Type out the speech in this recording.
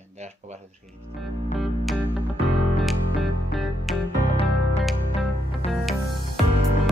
las pocas veces que existe.